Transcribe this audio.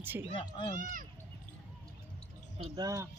છે. અડધા.